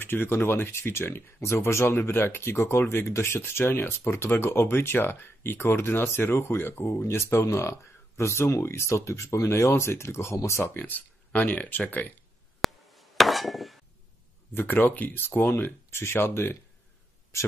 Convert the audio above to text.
Wykonywanych ćwiczeń, zauważalny brak jakiegokolwiek doświadczenia, sportowego obycia i koordynacja ruchu jak u niespełna rozumu istoty przypominającej tylko homo sapiens. A nie, czekaj. Wykroki, skłony, przysiady.